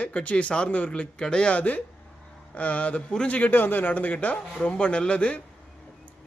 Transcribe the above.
கட்சியை சார்ந்தவர்களுக்கு கிடையாது. அதை புரிஞ்சுக்கிட்டு வந்து நடந்துக்கிட்டால் ரொம்ப நல்லது.